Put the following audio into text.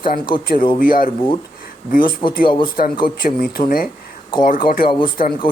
করছে রবি আর বুধ, বৃহস্পতি অবস্থান করছে মিথুনে, কর্কটে অবস্থান।